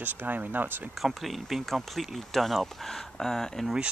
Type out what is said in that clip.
Just behind me now, it's been completely done up in recent.